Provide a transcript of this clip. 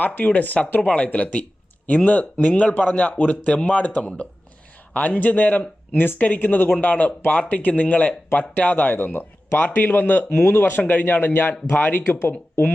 പാർട്ടിയുടെ ശത്രുപാളയത്തിലെത്തി. ഇന്ന് നിങ്ങൾ പറഞ്ഞ ഒരു തെമ്മാടിത്തമുണ്ട്. 5 നേരം നിസ്കരിക്കുന്നത് കൊണ്ടാണ് പാർട്ടിക്ക് നിങ്ങളെ പറ്റാതായതെന്ന്. പാർട്ടിയിൽ വന്ന് 3 വർഷം കഴിഞ്ഞാണ് ഞാൻ ഭാര്യയ്ക്കൊപ്പം.